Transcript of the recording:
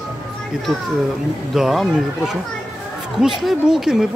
И тут, да, между прочим, вкусные булки мы.